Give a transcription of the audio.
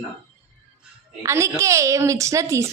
అందుకే ఏమి ఇచ్చినా తీసు.